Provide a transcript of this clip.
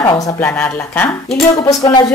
Vamos a aplanarla acá. Y luego pues con la ayuda